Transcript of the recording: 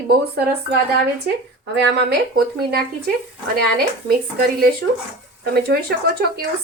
બહુ સરસ સ્વાદ આવે છે. હવે આમાં મેં કોથમીર નાખી છે અને આને મિક્સ કરી લેશું. તમે જોઈ શકો છો કેવું.